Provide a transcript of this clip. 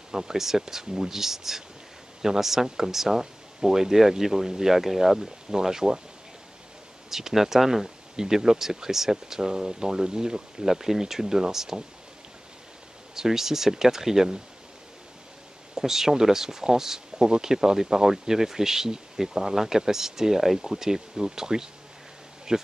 Un précepte bouddhiste. Il y en a 5 comme ça, pour aider à vivre une vie agréable, dans la joie. Thich Nhat Hanh, il développe ces préceptes dans le livre La plénitude de l'instant. Celui-ci, c'est le quatrième. Conscient de la souffrance provoquée par des paroles irréfléchies et par l'incapacité à écouter autrui, je